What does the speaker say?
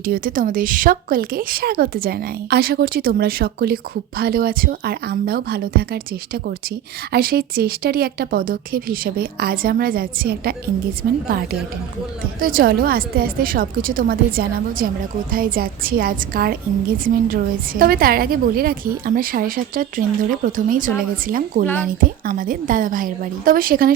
ভিডিওতে তোমাদের সকলকে স্বাগত জানাই। আশা করছি তোমরা সকলে খুব ভালো আছো আর আমরাও ভালো থাকার চেষ্টা করছি। আর সেই চেষ্টারই একটা পদক্ষেপ হিসেবে আজ আমরা যাচ্ছি একটা engagement party attend করতে। তো চলো আস্তে আস্তে সব কিছু তোমাদের জানাবো যে আমরা কোথায় যাচ্ছি, আজ কার এঙ্গেজমেন্ট রয়েছে। তবে তার আগে বলে রাখি, আমরা 7:30টার ট্রেন ধরে প্রথমেই চলে গেছিলাম কল্যাণীতে আমাদের দাদা ভাইয়ের বাড়ি। তবে সেখানে